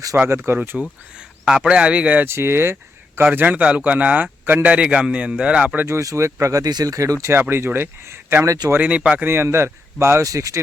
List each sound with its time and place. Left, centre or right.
0.3 s a man's voice: right
0.8 s speech: centre
2.2 s a man's voice: right; by 5.8 s centre
5.8 s a man's voice: right
8.7 s a man's voice: centre
9.3 s speech: right